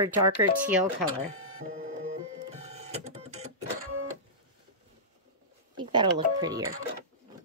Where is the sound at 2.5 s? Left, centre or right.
Centre.